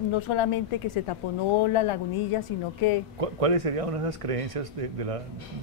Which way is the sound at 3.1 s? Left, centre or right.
Right.